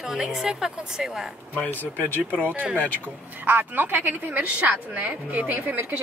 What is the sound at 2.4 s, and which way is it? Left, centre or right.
A woman's voice, right.